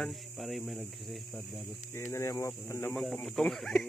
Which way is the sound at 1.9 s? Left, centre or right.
Left.